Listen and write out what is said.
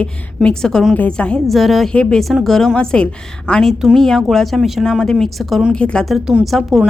Mix करून घ्यायचं आहे. जर हे बेसन गरम असेल आणि तुम्ही या गुळाच्या मिश्रणामध्ये मिक्स करून घेतला तर तुमचा पूर्ण.